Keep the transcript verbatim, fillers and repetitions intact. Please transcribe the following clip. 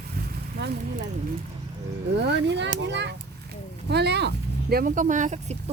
บ้านมึงนี่ละหรือ เออ นี่ละนี่ละ พอแล้ว เดี๋ยวมันก็มาสักสิบตัว